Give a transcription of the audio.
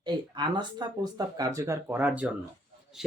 এই অনাস্থা প্রস্তাব কার্যকর করার জন্য।